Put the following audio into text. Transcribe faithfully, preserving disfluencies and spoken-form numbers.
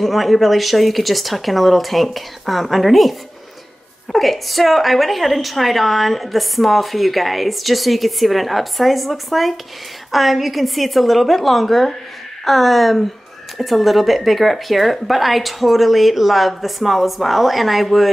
Want your belly to show, you could just tuck in a little tank um, underneath. Okay, so I went ahead and tried on the small for you guys, just so you could see what an upsize looks like. Um, you can see it's a little bit longer. Um, it's a little bit bigger up here, but I totally love the small as well, and I would